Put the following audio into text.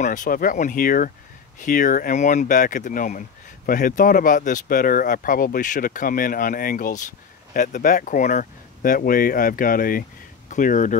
So I've got one here, here, and one back at the gnomon. If I had thought about this better, I probably should have come in on angles at the back corner. That way I've got a clearer